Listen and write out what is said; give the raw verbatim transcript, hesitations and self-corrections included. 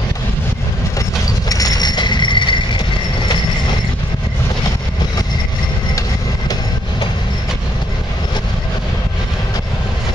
(no speech)